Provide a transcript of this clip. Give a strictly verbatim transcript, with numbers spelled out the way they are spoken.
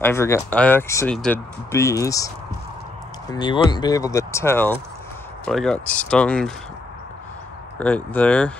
I forgot, I actually did bees, and you wouldn't be able to tell, but I got stung right there.